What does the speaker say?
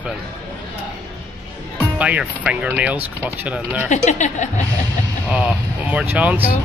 By your fingernails, clutch it in there. Oh, one more chance. Go.